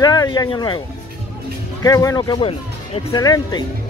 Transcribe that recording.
Y Año Nuevo. Qué bueno, qué bueno. Excelente.